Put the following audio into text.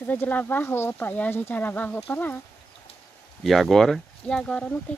Precisa de lavar roupa, e a gente vai lavar roupa lá. E agora? E agora não tem.